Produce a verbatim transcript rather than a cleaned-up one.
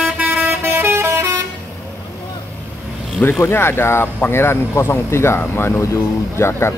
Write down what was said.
Berikutnya ada Pangeran nol tiga menuju Jakarta.